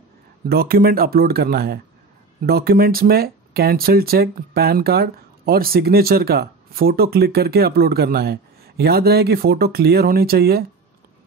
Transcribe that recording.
Document upload करना है। Documents में cancelled cheque, pan card और सिग्नेचर का फ़ोटो क्लिक करके अपलोड करना है। याद रहे कि फ़ोटो क्लियर होनी चाहिए।